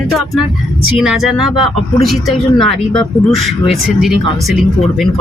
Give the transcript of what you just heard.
তো আপনার চেনা জানা বা অপরিচিত একজন নারী বা পুরুষ রয়েছেন যিনি কাউন্সেলিং করবেন।